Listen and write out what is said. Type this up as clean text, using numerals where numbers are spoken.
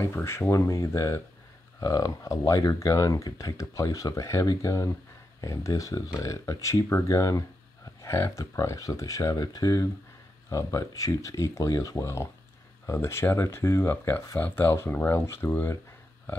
For showing me that a lighter gun could take the place of a heavy gun, and this is a cheaper gun, half the price of the Shadow 2, but shoots equally as well. The Shadow 2, I've got 5,000 rounds through it.